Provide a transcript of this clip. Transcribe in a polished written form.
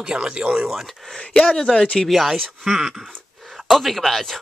Okay, I'm not the only one. Yeah, there's other TBIs. I'll think about it.